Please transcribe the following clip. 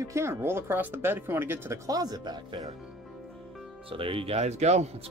You can roll across the bed if you want to get to the closet back there. So there you guys go. Let's